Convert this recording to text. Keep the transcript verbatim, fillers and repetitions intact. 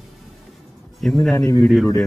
ഇന്ന് ഞാൻ ഈ വീഡിയോയിലൂടെ.